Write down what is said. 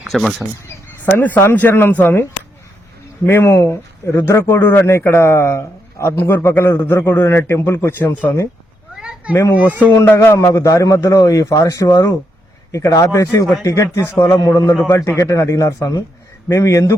చెప్పండి స్వామి. స్వామి స్వామి శరణం స్వామి. మేము రుద్రకోడూరు అనే ఇక్కడ ఆత్మకూరు పక్కల రుద్రకోడూరు అనే టెంపుల్కి వచ్చినాం స్వామి. మేము వస్తూ ఉండగా మాకు దారి మధ్యలో ఈ ఫారెస్ట్ వారు ఇక్కడ ఆపేసి ఒక టికెట్ తీసుకోవాలా, 300 రూపాయలు టికెట్ అని అడిగినారు స్వామి. మేము ఎందుకు